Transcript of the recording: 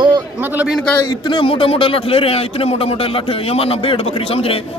तो मतलब इनका इतने मोटे मोटे लठ ले रहे हैं, इतने मोटे मोटे लठ, ये माना भेड़ बकरी समझ रहे।